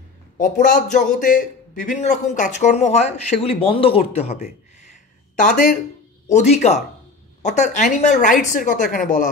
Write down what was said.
অপরাধ জগতে বিভিন্ন রকম কাজকর্ম হয়, সেগুলি বন্ধ করতে হবে। তাদের অধিকার, অর্থাৎ অ্যানিম্যাল রাইটসের কথা এখানে বলা।